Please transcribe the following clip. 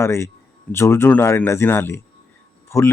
झुळझुळणारे नदीनाले. फुले.